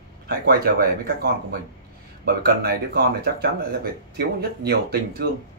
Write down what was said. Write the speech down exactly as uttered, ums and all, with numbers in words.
Hãy quay trở về với các con của mình, bởi vì cần này đứa con này chắc chắn là sẽ phải thiếu rất nhiều tình thương.